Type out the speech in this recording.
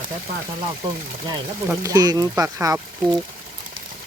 แต่ปลาถ้าเราต้นบักใหญ่แล้วบ่ ปลาเข็ง ปลาขาวปุก